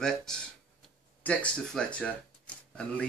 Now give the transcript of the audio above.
Vets, Dexter Fletcher and Lee.